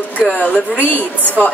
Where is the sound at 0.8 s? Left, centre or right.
Left.